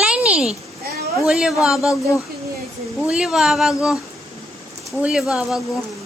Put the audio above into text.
লাইনে। ওলে বাবা গো, ওলে বাবা গো, ওলে বাবা গো।